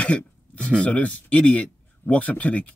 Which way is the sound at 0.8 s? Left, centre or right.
Left.